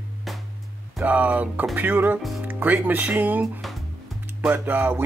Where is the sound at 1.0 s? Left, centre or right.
Right.